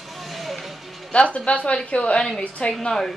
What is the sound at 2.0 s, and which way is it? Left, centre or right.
Speech, left.